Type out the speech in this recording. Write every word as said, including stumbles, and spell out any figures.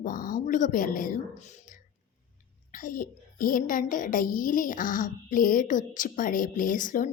మామూలుగా పేలలేదు. ఏంటంటే డైలీ ఆ ప్లేట్ వచ్చి పడే ప్లేస్లో.